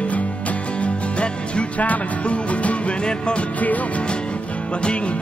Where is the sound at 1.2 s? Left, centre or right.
Left.